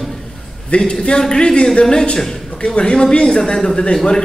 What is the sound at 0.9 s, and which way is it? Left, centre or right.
A man's voice, left.